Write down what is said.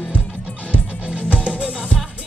With my high